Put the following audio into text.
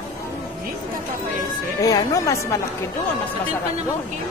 Hindi, kakakaisi. Eh ano, mas malaki doon, mas masarap doon.